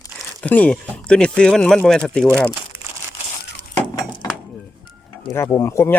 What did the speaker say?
ตัวนี้ซื้อมันบ่แม่น steel นะครับ นี่ครับผมความยาว